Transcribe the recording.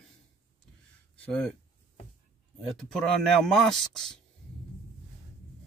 So we have to put on our masks.